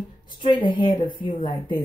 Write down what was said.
straight ahead of you like this.